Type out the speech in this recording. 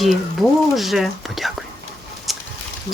Боже. Подякуй.